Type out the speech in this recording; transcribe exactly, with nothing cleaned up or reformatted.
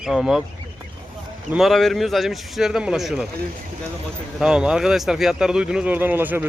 Tamam abi. Numara vermiyoruz. Acemi çiftçilerden mi ulaşıyorlar? Acemi çiftçilerden ulaşabilirler. Tamam arkadaşlar, fiyatları duydunuz, oradan ulaşabilirsiniz.